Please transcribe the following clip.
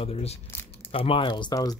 Others. Miles, that was